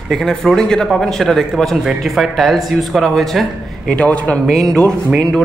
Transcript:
এখানে ফ্লোরিং যেটা পাবেন সেটা দেখতে পাচ্ছেন vitrified tiles use করা হয়েছে। এটা হচ্ছে আপনার মেইন ডোর।